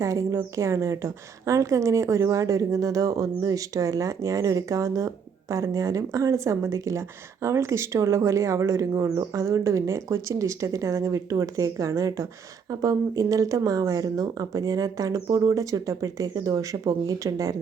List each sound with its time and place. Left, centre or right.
0.0 s speech: right
12.8 s speech: right